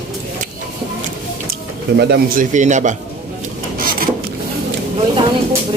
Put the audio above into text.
Si Madam Josefina ba? Ito ang pobre.